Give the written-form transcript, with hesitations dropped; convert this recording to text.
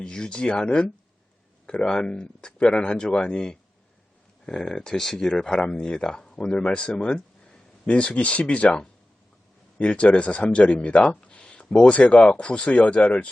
유지하는 그러한 특별한 한 주간이 되시기를 바랍니다. 오늘 말씀은 민수기 12장 1절에서 3절입니다. 모세가 구스 여자를